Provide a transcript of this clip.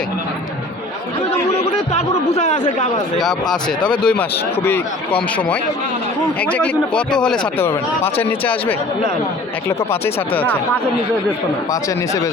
আমি তো মনে করি তারপরে বোঝা আছে গাব আছে। গাব আছে, তবে 2 মাস খুবই কম সময়। একজাক্টলি কত হলে ছাড়তে পারবেন? 5-এর নিচে আসবে? না। 1 লক্ষ 5-এই ছাড়তে যাচ্ছেন? 5-এর নিচে ব্যস্ত না। 5-এর নিচে।